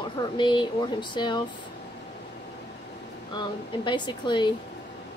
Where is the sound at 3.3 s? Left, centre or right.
Centre.